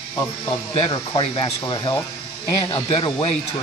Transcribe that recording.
Of better cardiovascular health and a better way to